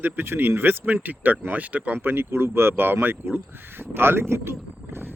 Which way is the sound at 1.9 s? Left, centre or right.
Right.